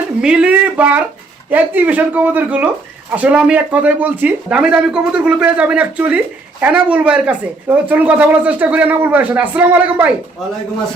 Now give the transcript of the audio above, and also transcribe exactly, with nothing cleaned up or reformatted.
মিলি বার exhibition কবুতরগুলো। আসলে আমি এক কথাই বলছি, দামি দামি কবুতরগুলো পেয়ে যাবেন অ্যাকচুয়ালি এনাবুল ভাইয়ের কাছে। তো চলুন কথা বলার চেষ্টা করি এনাবুল ভাইয়ের সাথে। আসসালামু আলাইকুম ভাই। ওয়ালাইকুম।